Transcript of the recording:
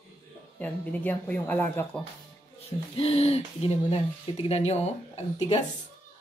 Yan, binigyan ko yung alaga ko. Tignan mo na. Titignan niyo, oh. Ang tigas.